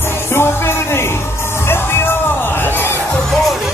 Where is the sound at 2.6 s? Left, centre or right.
Left.